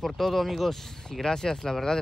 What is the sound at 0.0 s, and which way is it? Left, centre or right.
Speech, centre.